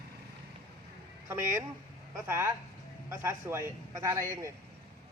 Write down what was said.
เขมรภาษาสวย ภาษาอะไรเองเนี่ย